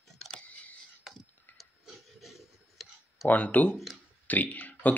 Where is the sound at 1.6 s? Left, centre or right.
Centre.